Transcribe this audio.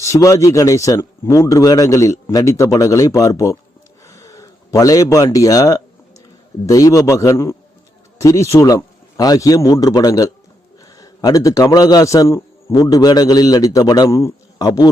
சிவாஜி கணேசன் 3 வேடங்களில் நடித்த படங்களை பார்ப்போம். பழைய பாண்டியா, தெய்வமகன், திரிசூலம் ஆகிய 3 படங்கள். அடுத்து கமலஹாசன் 3 வேடங்களில் நடித்த படம்.